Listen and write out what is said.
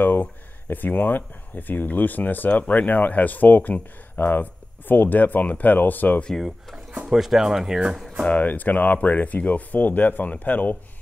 So if you want, if you loosen this up, right now it has full depth on the pedal. So if you push down on here, it's going to operate. If you go full depth on the pedal,